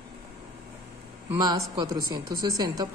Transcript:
Más 460.